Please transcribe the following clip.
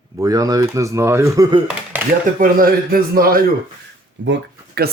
Бо я навіть не знаю. Я тепер навіть не знаю. Бо.